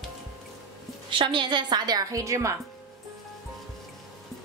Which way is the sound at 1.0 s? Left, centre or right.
Right.